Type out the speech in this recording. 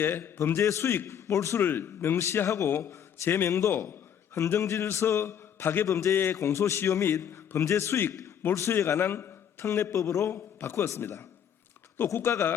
범죄 수익 몰수를 명시하고 제명도 헌정질서 파괴범죄의 공소시효 및 범죄 수익 몰수에 관한 특례법으로 바꾸었습니다. 또 국가가